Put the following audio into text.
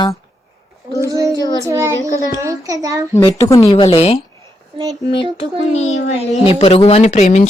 దూషించేవారు వీరే కదా. మెట్టుకు నీవలే మెట్టుకు నీవలే నీ పొరుగువాని ప్రేమించు.